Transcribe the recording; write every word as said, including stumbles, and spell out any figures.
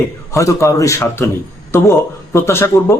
হয়তো কারোরই স্বার্থ নেই। তবুও প্রত্যাশা করব।